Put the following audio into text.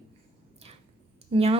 ஞா.